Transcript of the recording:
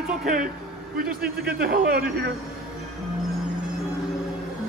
It's okay. We just need to get the hell out of here.